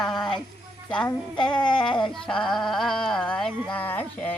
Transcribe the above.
চাঁদের সন্ন্যাসে।